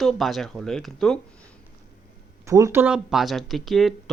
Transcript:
বাজার হলে কিন্তু ফুলতলা বাজার থেকে।